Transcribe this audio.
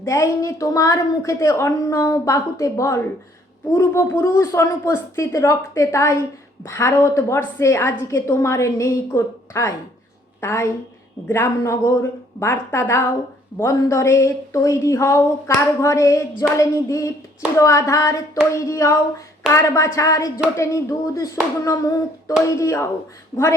দেয়নি তোমার মুখেতে অন্ন বাহুতে বল। পূর্বপুরুষ অনুপস্থিত রক্তে তাই ভারতবর্ষে আজকে তোমার নেই ঠাঁই। তাই গ্রামনগর বার্তা দাও, বন্দরে তৈরি হও, কার ঘরে জ্বলেনি দ্বীপ চির আধার তৈরি হও, কার বাছার জোটেনি দুধ শুকনো মুখ তৈরি হও, ঘরে।